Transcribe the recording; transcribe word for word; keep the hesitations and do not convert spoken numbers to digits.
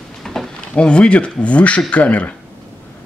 Он выйдет выше камеры.